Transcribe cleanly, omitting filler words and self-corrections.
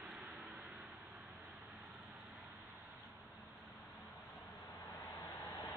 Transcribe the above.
(no speech)